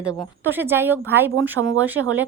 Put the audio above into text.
দেবো। তো সে যাই হোক, ভাই বোন সমবয়সে হলে।